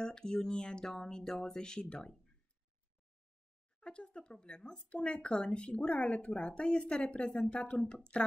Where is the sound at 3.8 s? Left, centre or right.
Left.